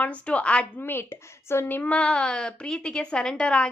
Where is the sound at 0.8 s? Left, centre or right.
Left.